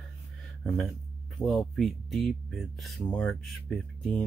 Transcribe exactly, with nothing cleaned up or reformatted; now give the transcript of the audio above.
I'm at twelve feet deep. It's March fifteenth.